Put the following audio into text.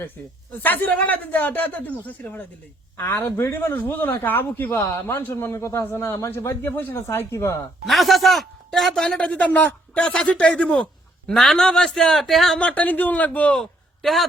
চাষিরা ভাড়া দিন যা, টাকা দিমু, চাষিরা ভাড়া দিলেই। আর বেড়ি মানুষ বুঝো না আবু কিবা, মান সম্মানের কথা আছে না, মানুষ বাইক গিয়ে পয়সাটা চাই কিবা। না চাচা, টেহা তো আইনাটা দিতাম না, টেহা চাষিরটাই দিমু। না না বাস্তা, টেহা আমার টানি দিউন লাগবো, টেহা।